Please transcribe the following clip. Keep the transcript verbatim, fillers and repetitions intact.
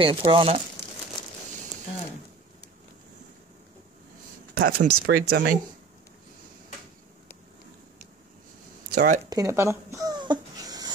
To put on it. Mm. Apart from spreads, I mean. It's alright, peanut butter.